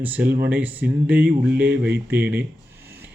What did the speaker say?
செல்வனை சிந்தை உள்ளே வைத்தேனே.